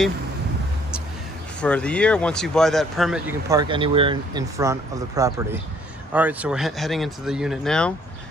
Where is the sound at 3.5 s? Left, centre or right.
Centre.